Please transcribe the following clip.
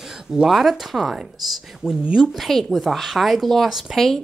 A lot of times when you paint with a high gloss paint,